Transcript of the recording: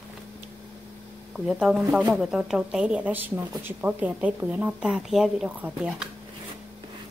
Kuv yuav tau ntau ntau no, kuv tau rau teb diam tab sis mas kuv tsis paub tias peb puas yuav noj tag thiab vim rau qhov tias.